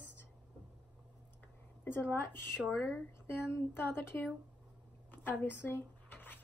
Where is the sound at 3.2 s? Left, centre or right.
Left.